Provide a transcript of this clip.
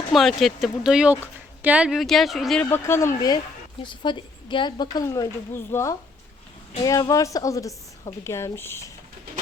Markette burada yok. Gel bir gel şu ileri bakalım bir. Yusuf hadi gel bakalım önce buzluğa. Eğer varsa alırız. Halı gelmiş.